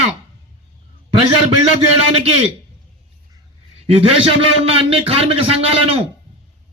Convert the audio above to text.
Pressure buildup చేయడానికి ఈ దేశంలో ఉన్న అన్ని కార్మిక సంఘాలను.